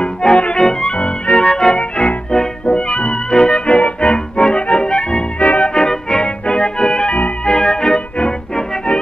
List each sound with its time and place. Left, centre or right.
0.0 s music: left
2.9 s music: left
3.3 s music: left
6.2 s organ: left